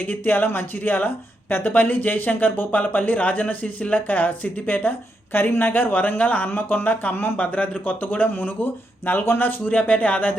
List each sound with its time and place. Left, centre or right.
0.0 s speech: left
6.5 s speech: left
7.3 s speech: left